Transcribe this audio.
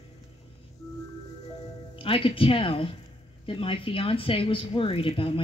I could tell that my fiance was worried about my